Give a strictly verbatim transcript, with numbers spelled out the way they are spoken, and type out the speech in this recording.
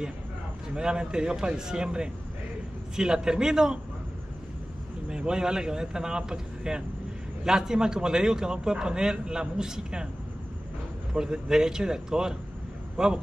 Primeramente Dios, para diciembre. Si la termino, me voy a llevar la camioneta nada más para que la vean. Lástima, como le digo, que no puedo poner la música por de- derecho de actor. Voy a buscar.